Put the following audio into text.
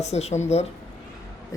আছে সুন্দর।